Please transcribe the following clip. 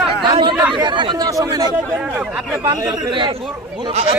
আপনি।